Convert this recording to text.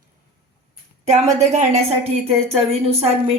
त्यामध्ये घालण्यासाठी इथे चवीनुसार मीठ.